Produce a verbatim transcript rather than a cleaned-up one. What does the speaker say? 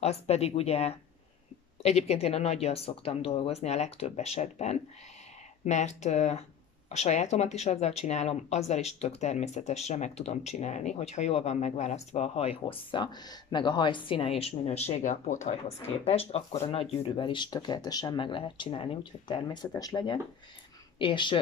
Az pedig ugye, egyébként én a nagyjal szoktam dolgozni a legtöbb esetben, mert a sajátomat is azzal csinálom, azzal is tök természetesre meg tudom csinálni, hogyha jól van megválasztva a haj hossza, meg a haj színe és minősége a póthajhoz képest, akkor a nagy gyűrűvel is tökéletesen meg lehet csinálni, úgyhogy természetes legyen. És